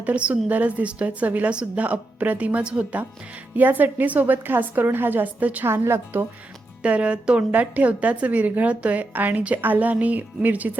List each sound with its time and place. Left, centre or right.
0.0 s a woman's voice: right
5.6 s a woman's voice: right
6.8 s a woman's voice: centre